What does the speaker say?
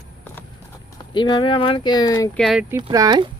এইভাবে আমার ক্যারেটটি প্রায়।